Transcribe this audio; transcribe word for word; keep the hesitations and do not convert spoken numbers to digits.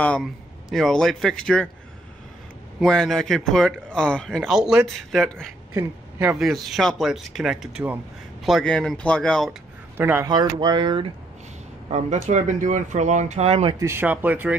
Um, you know, a light fixture, when I can put uh, an outlet that can have these shop lights connected to them. Plug in and plug out. They're not hardwired. Um, that's what I've been doing for a long time, like these shop lights right